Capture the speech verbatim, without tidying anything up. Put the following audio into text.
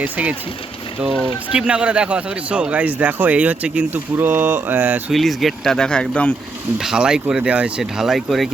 এসে গেছি, তো স্কিপ না করে দেখো আশা করি। সো গাইজ দেখো, এই হচ্ছে কিন্তু পুরো সুইলিশ গেটটা, দেখো একদম ঢালাই করে দেওয়া হয়েছে, ঢালাই করে।